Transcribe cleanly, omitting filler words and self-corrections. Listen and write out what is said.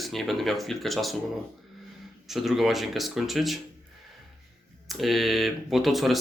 I będę miał chwilkę czasu, no, przed drugą łazienkę skończyć. Bo to, co